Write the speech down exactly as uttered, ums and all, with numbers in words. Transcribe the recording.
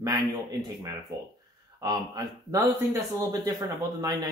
Manual intake manifold. Um, another thing that's a little bit different about the nine.